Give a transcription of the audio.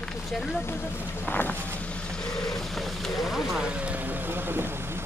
Cellula cosa fa? No, ma è.